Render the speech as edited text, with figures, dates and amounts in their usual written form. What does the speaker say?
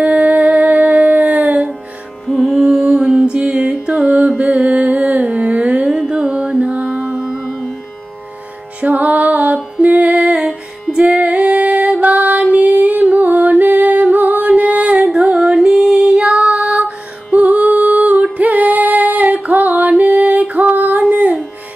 পুঞ্জিত বেদনার। স্বপ্নে যে বাণী মনে মনে ধ্বনিয়া উঠে ক্ষণে ক্ষণে।